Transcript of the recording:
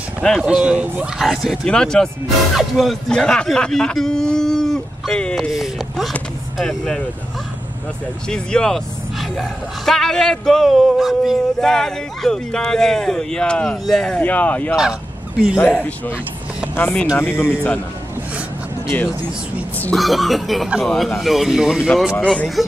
Now you fish for it. I said you not trust me. I trust you. I you do. Hey, hey, clear road now. No, she's yours. Carry go, carry go, carry go. Yeah, yeah, yeah. Be like fish for it. I mean, I go meet her now. Yeah. Just dey sweet me. No, no, no, no. Thank